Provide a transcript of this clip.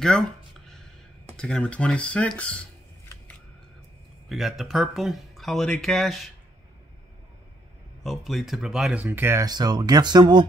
Go. Ticket number 26. We got the purple holiday cash. Hopefully to provide us some cash. So gift symbol.